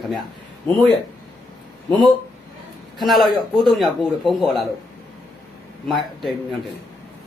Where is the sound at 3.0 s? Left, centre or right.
Centre.